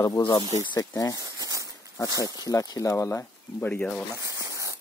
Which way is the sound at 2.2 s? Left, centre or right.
Left.